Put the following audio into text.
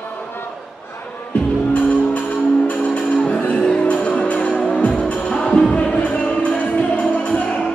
Happy birthday, Naomi. Let's go one time.